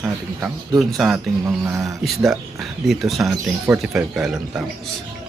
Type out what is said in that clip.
Ating tank, dun sa ating mga isda dito sa ating 45 gallon tanks.